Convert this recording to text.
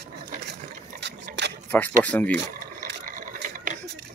First person view.